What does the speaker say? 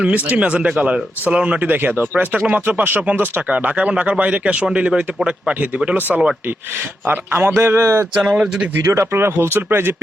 মিষ্টি magenta colour, salwar ওড়নাটি দেখিয়ে দাও। প্রাইস থাকলো মাত্র 550 টাকা। ঢাকা এবং ঢাকার বাইরে ক্যাশ অন ডেলিভারিতে প্রোডাক্ট পাঠিয়ে দিব। এটা হলো সালোয়ারটি। আর আমাদের চ্যানেলের যদি ভিডিওটা আপনারা হোলসেল প্রাইসে